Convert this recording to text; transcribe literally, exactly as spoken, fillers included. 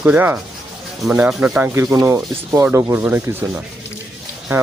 করে মানে আপনার টাঙ্কির কোনো স্পটও পড়বে না, কিছু না। হ্যাঁ।